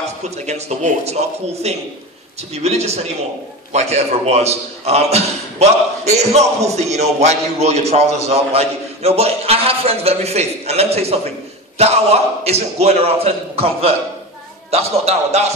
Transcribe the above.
Put against the wall. It's not a cool thing to be religious anymore, like it ever was. But it's not a cool thing, you know, why do you roll your trousers up? Why do you, you know, but I have friends of every faith. And let me tell you something. Da'wah isn't going around telling people convert. That's not da'wah. That's